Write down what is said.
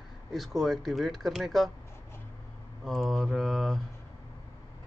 इसको एक्टिवेट करने का। और।